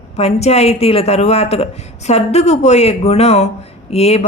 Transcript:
పంచాయతీల తరువాత సర్దుకుపోయే గుణం ఏ.